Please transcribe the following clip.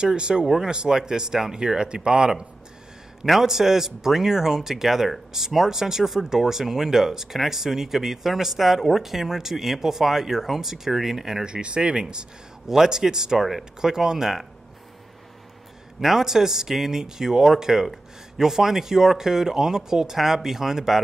So we're going to select this down here at the bottom. Now it says bring your home together. Smart sensor for doors and windows. Connects to an Ecobee thermostat or camera to amplify your home security and energy savings. Let's get started. Click on that. Now it says scan the QR code. You'll find the QR code on the pull tab behind the battery.